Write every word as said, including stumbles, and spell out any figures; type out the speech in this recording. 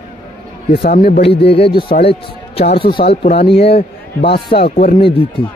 ये सामने बड़ी देग है जो साढ़े चार सौ साल पुरानी है, बादशाह अकबर ने दी थी।